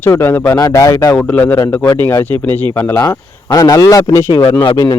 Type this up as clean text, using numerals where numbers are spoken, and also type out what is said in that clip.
விட்டு வந்து பார்த்தீங்கன்னா டேரெக்டாக வுட்டில் வந்து ரெண்டு கோட்டிங் அடித்து ஃபினிஷிங் பண்ணலாம். ஆனால் நல்லா ஃபினிஷிங் வரணும் அப்படின்னு.